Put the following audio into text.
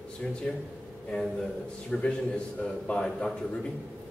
Students here, and the supervision is by Dr. Ruby.